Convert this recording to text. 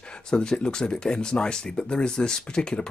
so that it looks as if it ends nicely. But there is this particular